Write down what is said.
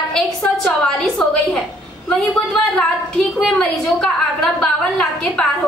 144 हो गई है। वहीं बुधवार रात ठीक हुए मरीजों का आंकड़ा 52 लाख के पार हो।